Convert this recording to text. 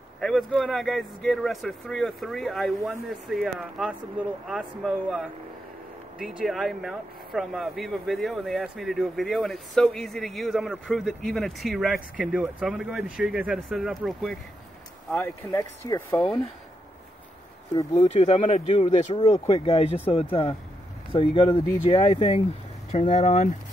Hey, what's going on, guys? It's Gator Wrestler 303. I won this awesome little Osmo DJI mount from VivaVideo, and they asked me to do a video, and it's so easy to use. I'm going to prove that even a T-Rex can do it. So I'm going to go ahead and show you guys how to set it up real quick. It connects to your phone through Bluetooth. I'm going to do this real quick, guys, just so it's so you go to the DJI thing, turn that on.